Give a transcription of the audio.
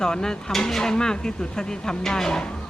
สอนนะทำให้ได้มากที่สุดเท่าที่ทำได้นะ